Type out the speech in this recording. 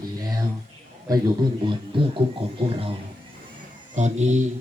ดีแล้ว ไปอยู่เบื้องบนเพื่อคุ้มครองพวกเรา ตอนนี้